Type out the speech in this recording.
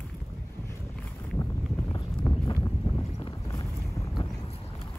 (no speech)